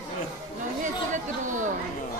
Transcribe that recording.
Lo he sila tiro.